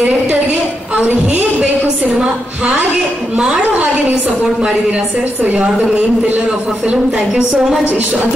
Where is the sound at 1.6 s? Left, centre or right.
Right.